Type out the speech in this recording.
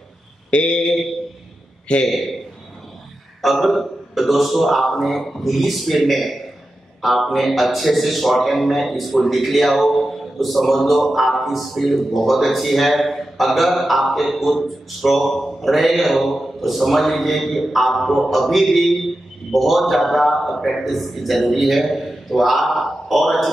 ए है। अगर दोस्तों आपने यही स्पीड में आपने अच्छे से शॉर्ट हैंड में इसको लिख लिया हो तो समझ लो आपकी स्पीड बहुत अच्छी है। अगर आपके कुछ स्ट्रोक रह गए हो तो समझ लीजिए कि आपको अभी भी बहुत ज़्यादा प्रैक्टिस की ज़रूरी है, तो आप और अच्छे।